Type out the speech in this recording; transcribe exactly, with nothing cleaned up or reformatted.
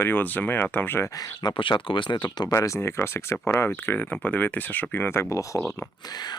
Період зими, а там вже на початку весни, тобто в березні, якраз як це пора, відкрити там, подивитися, щоб їм не так було холодно.